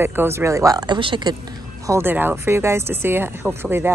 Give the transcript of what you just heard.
It goes really well. I wish I could hold it out for you guys to see. Hopefully that.